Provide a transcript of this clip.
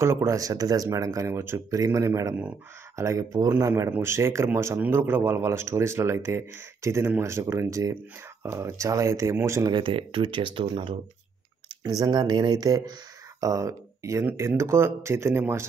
ఒక్కరు కూడా శ్రద్ధదాస్ madam కానివ్వచ్చు, Priyamani madam, అలాగే పూర్ణ మేడము, శేఖర్ మాస్టర్ అందరూ కూడా వాళ్ళ వాళ్ళ స్టోరీస్లలో అయితే చైతన్య మాస్టర్ గురించి చాలా అయితే ఎమోషనల్గా అయితే ట్వీట్ చేస్తూ ఉన్నారు. నిజంగా నేనైతే ఎందుకో చైతన్య మాస్టర్.